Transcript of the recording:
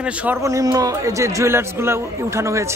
সর্বনিম্ন এই যে জুয়েলার্সগুলো উঠানো হয়েছে।